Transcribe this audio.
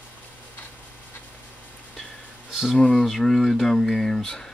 This is one of those really dumb games.